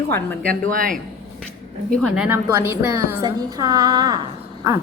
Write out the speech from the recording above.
ขวัญเหมือนกันด้วย พี่ขวัญแนะนำตัวนิดนึง สวัสดีค่ะ อ่ะ